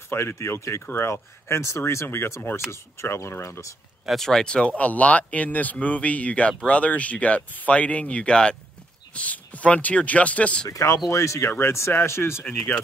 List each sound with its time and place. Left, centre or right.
0.1 s speech: left
4.1 s speech: centre
10.7 s speech: left
12.4 s speech: left